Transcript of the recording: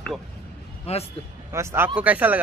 मस्त। मस्त। आपको कैसा लगा?